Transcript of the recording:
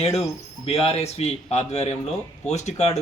నేడు బీఆర్ఎస్వి ఆధ్వర్యంలో post card.